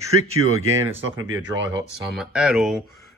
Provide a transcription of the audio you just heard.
Tricked you again. It's not going to be a dry, hot summer at all.